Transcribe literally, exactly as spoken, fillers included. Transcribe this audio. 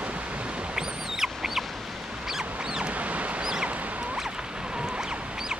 (no speech)